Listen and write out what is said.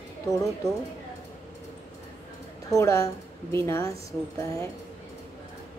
तोड़ो तो थोड़ा विनाश होता है।